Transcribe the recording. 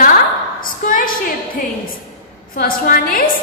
Are square shaped things. First one is